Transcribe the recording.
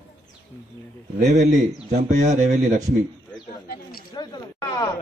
Revelli Jampaiah, Revelli Lakshmi.